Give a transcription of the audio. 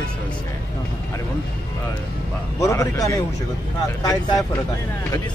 सदस्य आहे आणि म्हणून बरोबरी का नाही होऊ शकत? काय काय फरक आहे? कधीच.